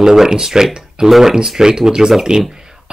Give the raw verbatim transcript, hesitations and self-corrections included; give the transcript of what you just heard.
Lower interest rate. A lower interest rate would result in